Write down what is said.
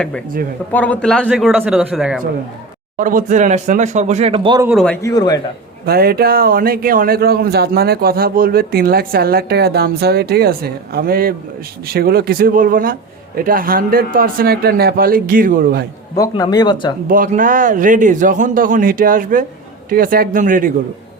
থাকবে। জি ভাই। তো পরবর্তী লাস্ট যে গরুটা সেটা দর্শক দেখাই আমরা। চলেন। পরবর্তী যেটা আসছেন ভাই, সর্বশেষ একটা বড় গরু ভাই, কি গরু ভাই এটা? ভাই এটা অনেকে অনেক রকম জাত মানে কথা বলবে, 3 লাখ 4 লাখ টাকা দাম চাবে, ঠিক আছে। আমি সেগুলো কিছুই বলবো না। এটা 100% একটা নেপালি গির গরু ভাই। বকনা মেয়ে বাচ্চা? বকনা রেডি, যখন তখন হিটে আসবে, ঠিক আছে, একদম রেডি গরু।